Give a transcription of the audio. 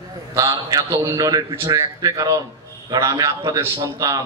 তার এত উন্নয়নের পিছনে একটাই কারণ, কারণ আমি আপনাদের সন্তান।